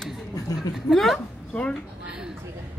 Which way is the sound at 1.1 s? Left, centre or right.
Centre.